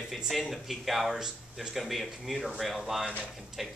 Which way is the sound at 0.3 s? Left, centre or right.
Centre.